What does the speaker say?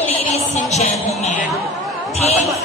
Ladies and gentlemen, Team.